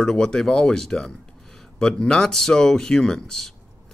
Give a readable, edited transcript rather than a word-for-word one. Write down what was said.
To what they've always done. But not so humans.